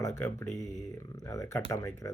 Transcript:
வழக்கு எப்படி அதை கட்டமைக்கிறது.